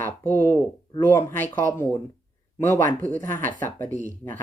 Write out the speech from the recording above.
ผู้ร่วมให้ข้อมูลเมื่อวันพฤหัสบดีนะ